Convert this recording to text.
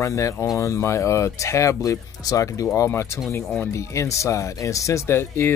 Run that on my tablet so I can do all my tuning on the inside. And since that is